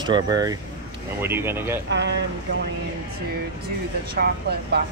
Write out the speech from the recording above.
Strawberry. And what are you going to get? I'm going to do the chocolate.